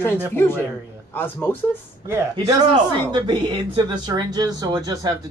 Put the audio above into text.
Transfusion. Area. Osmosis? Yeah. He doesn't seem to be into the syringes, so we'll just have to